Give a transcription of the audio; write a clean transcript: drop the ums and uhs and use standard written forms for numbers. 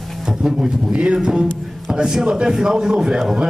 Tá tudo muito bonito, parecendo até final de novela, não é?